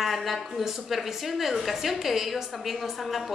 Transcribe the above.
La supervisión de educación que ellos también nos han apoyado.